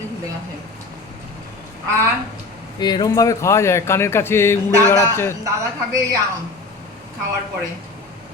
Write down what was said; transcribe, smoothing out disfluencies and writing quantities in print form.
খুলে গেছে। আর এরম ভাবে খাওয়া যায়? কানের কাছে উড়ে বেড়াচ্ছে। দাদা খাবে এই আম খাওয়ার পরে।